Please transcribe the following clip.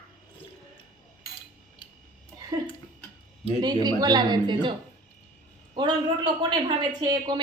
નૈત્રી બોલાવે છે જો. ઓળો રોટલો કોને ભાવે છે? કોમેન્ટ.